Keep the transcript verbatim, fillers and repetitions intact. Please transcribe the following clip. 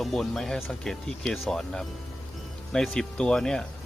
มบูรณ์ไหมให้สังเกตที่เกสรนะครับ ในสิบตัวเนี่ย